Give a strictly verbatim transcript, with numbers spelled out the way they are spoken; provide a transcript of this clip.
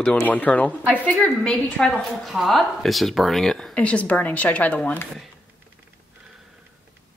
Doing one kernel? I figured maybe try the whole cob. It's just burning it. It's just burning. Should I try the one?